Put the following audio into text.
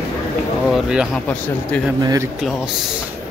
और यहाँ पर चलती है मेरी क्लास।